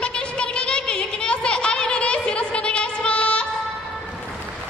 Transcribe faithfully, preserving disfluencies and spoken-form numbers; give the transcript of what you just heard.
光り輝く雪の妖精アイルです。よろしくお願いします。